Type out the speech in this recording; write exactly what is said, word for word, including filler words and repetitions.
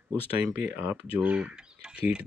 उस टाइम पे आप जो हीट।